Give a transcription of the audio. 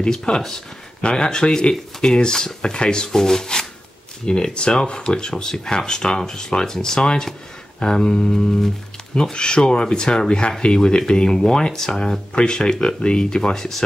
Lady's purse. Now actually it is a case for the unit itself, which obviously pouch style just slides inside. Not sure I'd be terribly happy with it being white. I appreciate that the device itself